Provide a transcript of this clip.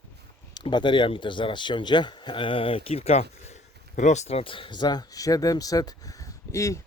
Bateria mi też zaraz siądzie. Kilka Rostrat za 700 i